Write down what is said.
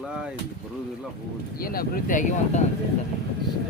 ಇಲ್ಲಿ ಬರುವುದಿಲ್ಲ, ಹೋಗುದಿಲ್ಲ. ಏನು ಅಭಿವೃದ್ಧಿ ಆಗಿವ ಅಂತ ಅನ್ಸುತ್ತೆ ಸರ್ ನಿಮ್ಗೆ?